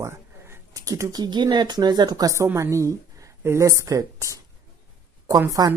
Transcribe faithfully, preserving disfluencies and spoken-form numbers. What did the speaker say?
Kitu kingine tunaweza tukasoma ni respect. Kwa mfano.